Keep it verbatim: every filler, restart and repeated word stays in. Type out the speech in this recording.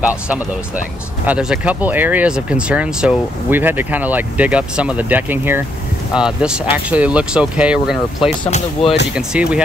About some of those things. Uh, there's a couple areas of concern, so we've had to kind of like dig up some of the decking here. Uh, this actually looks okay. We're gonna replace some of the wood. You can see we had